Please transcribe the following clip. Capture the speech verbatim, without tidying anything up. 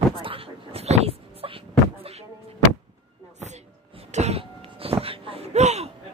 Stop. Please. Stop. No beginning, no end. No.